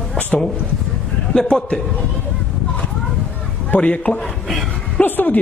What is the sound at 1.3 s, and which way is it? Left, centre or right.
Speech, centre.